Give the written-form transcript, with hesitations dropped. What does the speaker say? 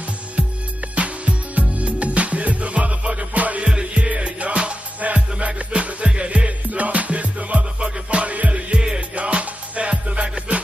It's the motherfucking party of the year, y'all. Pass the Mac and Smith and take a hit, y'all. It's the motherfucking party of the year, y'all. Pass the Mac and Smith.